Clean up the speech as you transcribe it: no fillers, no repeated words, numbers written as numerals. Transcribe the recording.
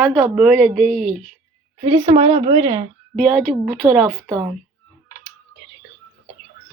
Kanka böyle değil. Filistin bayrağı böyle. Birazcık bu taraftan.